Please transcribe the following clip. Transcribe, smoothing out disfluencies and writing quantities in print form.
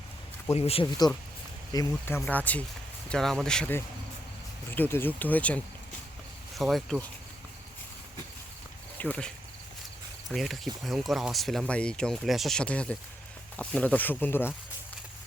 পরিবেশের ভিতর এই মুহূর্তে আমরা আছি। যারা আমাদের সাথে ভিডিওতে যুক্ত হয়েছেন সবাই একটু আমি একটা কি ভয়ঙ্কর আওয়াজ পেলাম ভাই এই জঙ্গলে আসার সাথে সাথে। আপনারা দর্শক বন্ধুরা।